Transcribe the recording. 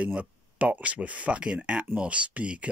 Were boxed with fucking Atmos speaker.